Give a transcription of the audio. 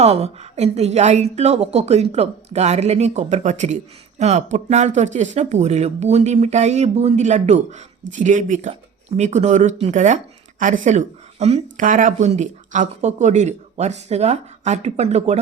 ఆ ఇంట్లో ఒక్కొక్క ఇంట్లో గారెలని, కొబ్బరి పచ్చడి, పుట్నాలతో చేసిన పూరీలు, బూందీ మిఠాయి, బూందీ లడ్డు, జిలేబీ, మీకు నోరుతుంది కదా, అరిసెలు, కారా బూందీ, ఆకుపకోడీలు, వరుసగా అరటిపండ్లు కూడా.